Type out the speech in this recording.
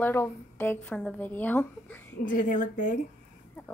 Little big from the video. Do they look big?